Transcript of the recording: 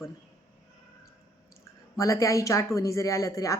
पण. मला त्या आईच्या आठवणी जरी आल्या तरी.